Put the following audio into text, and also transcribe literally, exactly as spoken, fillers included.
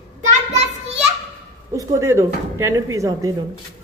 दस दस की है। उसको दे दो, टेन रुपीज आप दे दो।